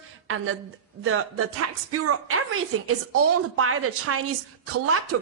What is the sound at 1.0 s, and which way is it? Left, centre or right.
A woman's voice, right.